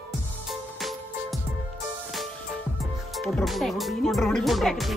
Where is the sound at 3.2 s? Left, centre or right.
Centre.